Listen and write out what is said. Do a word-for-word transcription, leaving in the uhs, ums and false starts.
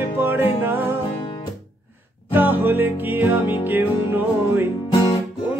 পড়ে না? তাহলে কি আমি কেউ নই? কোন